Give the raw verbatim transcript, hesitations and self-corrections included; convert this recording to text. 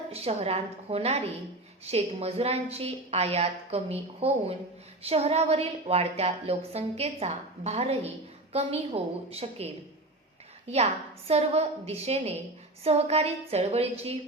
शहरांत होणारी शेतमजुरांची आयात कमी होऊन शहरावरील वाढत्या लोकसंख्येचा भारही कमी होऊ शकेल. या सर्व दिशेने सहकारी चळवळीची.